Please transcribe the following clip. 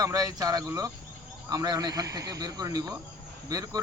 আমরা এই চারাগুলো আমরা এখন এখান থেকে বের করে নিব। বের করে।